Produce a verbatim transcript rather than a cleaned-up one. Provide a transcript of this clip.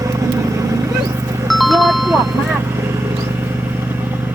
ยอดอวบมาก